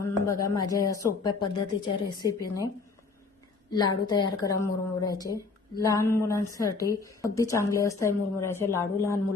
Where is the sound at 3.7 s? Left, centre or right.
Centre.